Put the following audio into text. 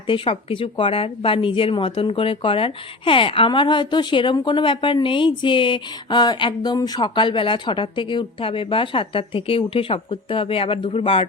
সব কিছু করার বা নিজের মতন করে করার। হ্যাঁ, আমার হয়তো সেরম কোনো ব্যাপার নেই যে একদম সকালবেলা 6টার থেকে উঠতে হবে বা 7টার থেকে উঠে সব করতে হবে, আবার দুপুর 12টা।